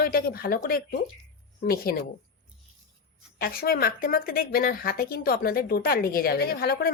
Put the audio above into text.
এটাকে ভালো করে একটু মেখে নেব। একসময় মাখতে মাখতে দেখবেন আর হাতে কিন্তু আপনাদের ডোটা লেগে যাবে। ভালো করে।